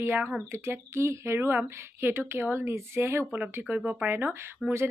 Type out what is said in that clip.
বিয়া হ'ম তেতিয়া কি হেৰুৱাম, সেইটো কেৱল নিজেহে উপলব্ধি কৰিব পাৰে ন। মোৰ যে।